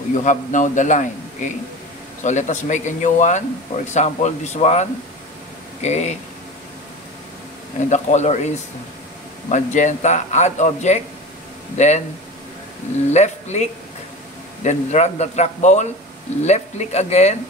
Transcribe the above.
You have now the line. Okay, so let us make a new one. For example, this one. Okay, and the color is magenta. Add object, then left click, then drag the trackball, left click again.